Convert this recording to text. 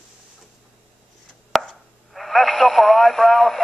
They messed up her eyebrows.